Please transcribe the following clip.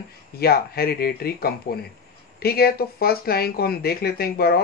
या hereditary component. ठीक है, तो फर्स्ट लाइन को हम देख लेते हैं एक बार और।